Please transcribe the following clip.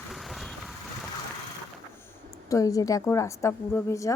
তো এই যে দেখো রাস্তা পুরো ভেজা।